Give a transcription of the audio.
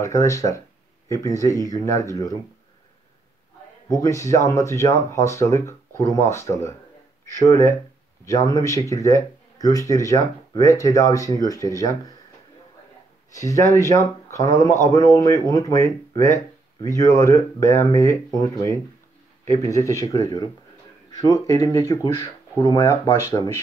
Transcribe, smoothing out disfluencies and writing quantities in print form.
Arkadaşlar, hepinize iyi günler diliyorum. Bugün size anlatacağım hastalık kuruma hastalığı. Şöyle canlı bir şekilde göstereceğim ve tedavisini göstereceğim. Sizden ricam kanalıma abone olmayı unutmayın ve videoları beğenmeyi unutmayın. Hepinize teşekkür ediyorum. Şu elimdeki kuş kurumaya başlamış.